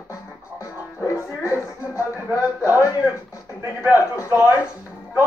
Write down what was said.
Are you serious? Happy birthday. Don't even think about it. Don't.